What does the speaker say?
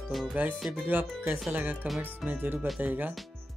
तो गाइस ये वीडियो आपको कैसा लगा कमेंट्स में ज़रूर बताइएगा।